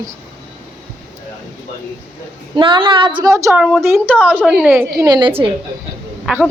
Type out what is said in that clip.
না না, আজকে ওর জন্মদিন তো, ওই জন্যে কিনে এনেছে। এখন।